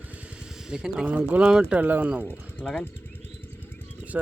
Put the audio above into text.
দেখেন। আমার গোলামেরটা লাগানো। লাগান।